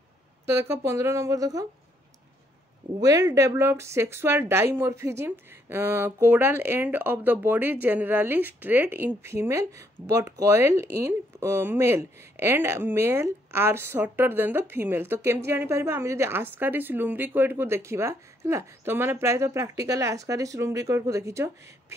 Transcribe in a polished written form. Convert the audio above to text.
ତ ଦେଖ, 15 ନମ୍ବର ଦେଖ, well developed sexual dimorphism, caudal end of the body generally straight in female but coil in male, and male are shorter than the female. ତ କେମିତି ଜାଣିପାରିବା? ଆମେ ଯଦି ଆସ୍କାରିସ୍ ଲୁମ୍ବ୍ରିକଏଡ୍କୁ ଦେଖିବା, ହେଲା, ତମାନେ ପ୍ରାୟତଃ ପ୍ରାକ୍ଟିକାଲ ଆସ୍କାରିସ୍ ଲୁମ୍ବ୍ରିକଏଡ୍କୁ ଦେଖିଛ।